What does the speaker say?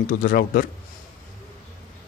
To the router.